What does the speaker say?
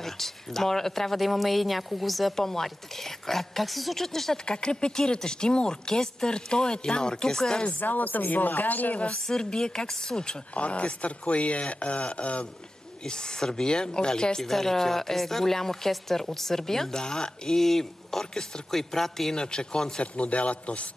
Да. Трябва да имаме и някого за по-младите. Как се случват нещата? Как репетирате? Ще има оркестър, той е там, тук е залата в България, в Сърбия. Как се случва? Orkestar koji je iz Srbije, veliki orkestar. Е голям оркестър от Сърбия. Da, i orkestar koji prati inače koncertnu delatnost.